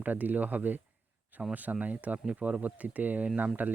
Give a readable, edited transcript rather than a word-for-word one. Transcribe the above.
দিলেও হবে, সমস্যা নাই। তো আপনি পরবর্তীতে ওই নামটা।